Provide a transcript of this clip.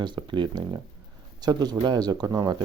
Запліднення. Це дозволяє зекономити.